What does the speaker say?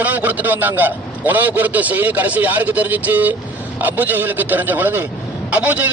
உணவு கொடுத்துட்டு வந்தாங்க. உணவு கொடுத்த செய்தி கடைசி யாருக்கு தெரிஞ்சிச்சு? அபூ ஜஹலுக்கு தெரிஞ்ச பொழுது அபூ ஜஹல்